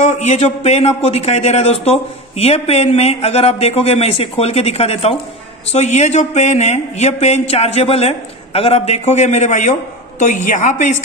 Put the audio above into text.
ये जो पेन आपको दिखाई दे रहा है दोस्तों, ये पेन में अगर आप देखोगे, मैं इसे खोल के दिखा देता हूँ। सो ये जो पेन है ये पेन चार्जेबल है। अगर आप देखोगे मेरे भाइयों तो यहाँ पे इसका